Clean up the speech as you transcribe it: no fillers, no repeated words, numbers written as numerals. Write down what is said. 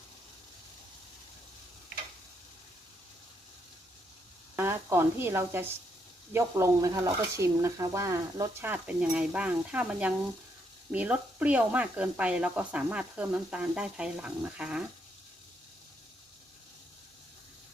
ก่อนที่เราจะ ยกลงนะคะ เราก็ชิมนะคะว่ารสชาติเป็นยังไงบ้าง ถ้ามันยัง มีรสเปรี้ยวมากเกินไป เราก็สามารถเพิ่มน้ำตาลได้ภายหลังนะคะ